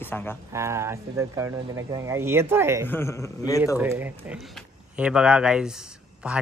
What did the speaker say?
सांगा. हा, असं तर कमेंटमध्ये नक्की सांगा. येतोय. येतो. येतोय. हे बघा गाईज.